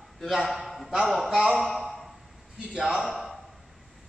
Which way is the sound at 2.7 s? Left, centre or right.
Centre.